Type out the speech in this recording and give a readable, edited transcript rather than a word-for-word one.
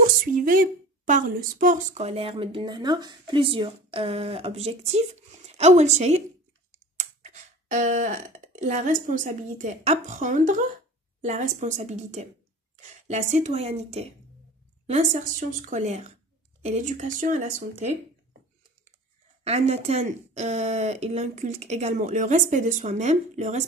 Poursuivez par le sport scolaire. مدلنا هنا plusieurs objectifs. أول شيء la responsabilité, apprendre la responsabilité, la citoyenneté, l'insertion scolaire et l'éducation à la santé. عندنا تان il inculque également le respect de soi-même, le respect.